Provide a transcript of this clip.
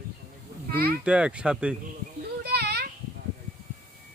দুইটা একসাথে।